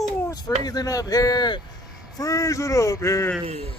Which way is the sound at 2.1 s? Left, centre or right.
Left.